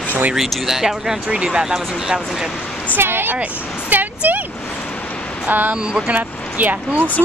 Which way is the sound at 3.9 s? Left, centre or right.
Right.